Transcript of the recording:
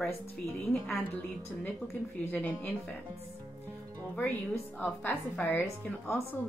Breastfeeding and lead to nipple confusion in infants. Overuse of pacifiers can also